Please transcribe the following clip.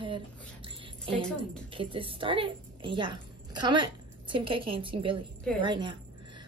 Stay tuned. Get this started. And yeah, comment Team KK and Team Billy right now.